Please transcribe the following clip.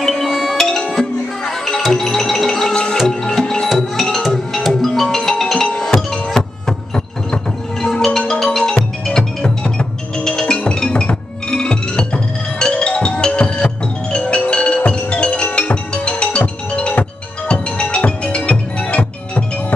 (no speech)